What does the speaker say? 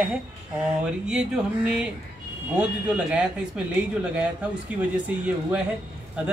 है। और ये जो हमने गोंद जो लगाया था, इसमें लेई जो लगाया था, उसकी वजह से ये हुआ है।